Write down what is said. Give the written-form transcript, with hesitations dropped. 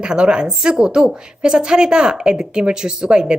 단어를 안 쓰고도 회사 차리다의 느낌을 줄 수가 있는데.